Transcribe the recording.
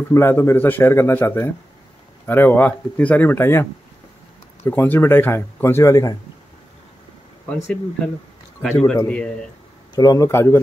मिला है तो मेरे साथ शेयर करना चाहते हैं। अरे वाह, इतनी सारी मिठाइयाँ। तो कौन सी मिठाई खाएं, कौन सी वाली खाएं? कौन से भी उठा लो। काजू कतली है। चलो हम लोग काजू।